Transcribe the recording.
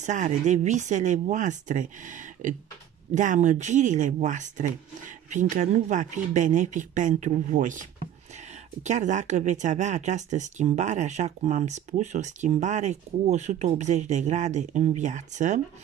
De visele voastre, de amăgirile voastre, fiindcă nu va fi benefic pentru voi. Chiar dacă veți avea această schimbare, așa cum am spus, o schimbare cu 180 de grade în viață,